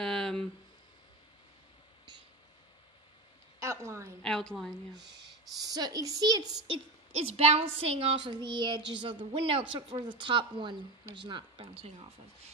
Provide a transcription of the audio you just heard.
Outline. Outline, yeah. So you see it's bouncing off of the edges of the window, except for the top one, which is not bouncing off of.